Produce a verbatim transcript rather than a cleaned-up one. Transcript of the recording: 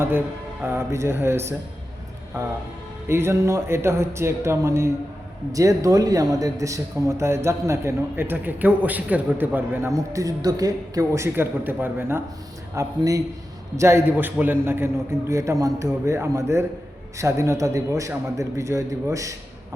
আমাদের বিজয় হয়েছে। এই জন্য এটা হচ্ছে একটা মানে যে দলই আমাদের দেশে ক্ষমতায় যাক না কেন, এটাকে কেউ অস্বীকার করতে পারবে না, মুক্তিযুদ্ধকে কেউ অস্বীকার করতে পারবে না। আপনি যাই দিবস বলেন না কেন, কিন্তু এটা মানতে হবে আমাদের স্বাধীনতা দিবস, আমাদের বিজয় দিবস।